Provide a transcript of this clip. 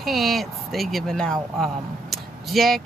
Pants. They giving out jackets.